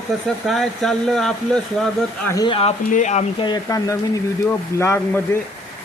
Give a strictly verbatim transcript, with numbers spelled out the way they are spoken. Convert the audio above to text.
कसं काय चाललं आपलं? स्वागत आहे आपले आमच्या एका नवीन व्हिडिओ ब्लॉगमध्ये.